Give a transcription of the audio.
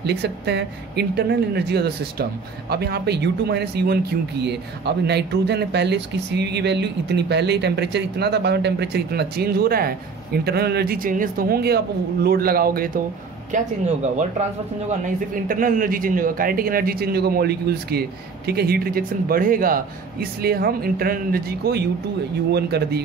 लिख सकते हैं। Internal energy of the system. अब यहाँ पे U2 minus U1 क्यों किए? अब नाइट्रोजन है, पहले इसकी CV की वैल्यू इतनी, पहले टेम्परेचर इतना था, बाद में टेम्परेचर इतना चेंज हो रहा है, internal energy changes तो होंगे। आप लोड लगाओगे तो क्या चेंज होगा? Work transfer change होगा? नहीं, सिर्फ internal energy change होगा, kinetic energy change होगा मॉलिक्यूल्स के, ठीक है। हीट रिजेक्शन बढ़ेगा, इसलिए हम इंटरनल एनर्जी को U2 U1 कर दिए।